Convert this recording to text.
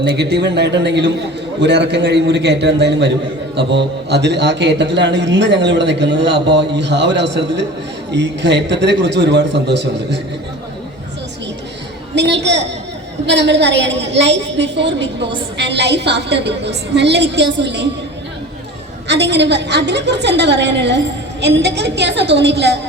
Negative ഉണ്ടായിട്ടുണ്ടെങ്കിലും ഒരിറക്കം കഴിയുമ്പോൾ ഒരു കയറ്റം എന്തായാലും വരും. അപ്പോൾ അതിൽ ആ കയറ്റത്തിലാണ് ഇന്ന് ഞങ്ങളിവിടെ നിൽക്കുന്നത്. അപ്പോൾ ആ ഒരു അവസരത്തിൽ ഈ കയറ്റത്തിനെ കുറിച്ച് ഒരുപാട് സന്തോഷമുണ്ട്. So sweet. നിങ്ങൾക്ക് ഇപ്പൊ നമ്മൾ പറയുകയാണെങ്കിൽ life before Bigg Boss and life after Bigg Boss നല്ല വ്യത്യാസമില്ലേ? അതെങ്ങനെ, അതിനെക്കുറിച്ച് എന്താ പറയാനുള്ളത്? എന്തൊക്കെ വ്യത്യാസം തോന്നിയിട്ടുള്ളത്?